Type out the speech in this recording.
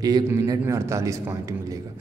1 minute में 48 point मिलेगा।